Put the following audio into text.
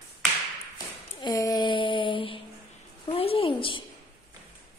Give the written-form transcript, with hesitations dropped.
Ué, gente.